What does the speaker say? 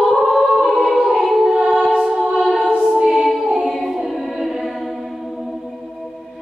Det kvittrar så lustigt i furen.